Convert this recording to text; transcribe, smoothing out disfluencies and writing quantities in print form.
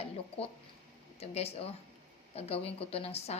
Lukot. Ito guys, oh. Gagawin ko to ng